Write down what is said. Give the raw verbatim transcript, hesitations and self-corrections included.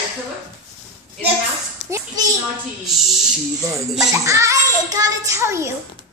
In the house? It's not easy. She lied. But I gotta tell you.